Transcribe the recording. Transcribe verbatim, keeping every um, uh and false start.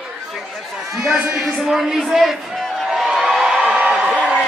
You guys ready for some more music?